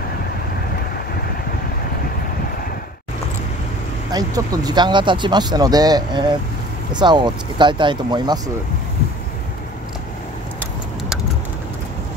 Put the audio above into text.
はい、ちょっと時間が経ちましたので、餌を付け替えたいと思います。